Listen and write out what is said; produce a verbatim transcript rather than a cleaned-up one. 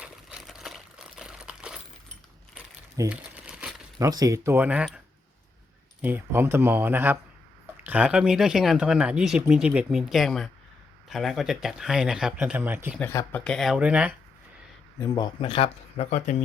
นี่ น็อตสี่ตัวนะฮะ นี่พร้อมสมอนะครับ ขาก็มีเลือกใช้งานทางขนาด ยี่สิบ มิลสิบเอ็ด มิลแจ้งมา ทางร้านก็จะจัดให้นะครับท่านสมาชิกนะครับปากกา L ด้วยนะ ลืมบอกนะครับ แล้วก็จะมี